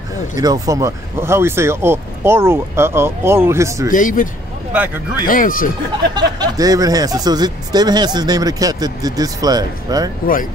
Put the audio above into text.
You know, from a, how we say, oral history. David Like a griot. Hanson. David Hanson. So is it David Hanson's name of the cat that did this flag, right? Right.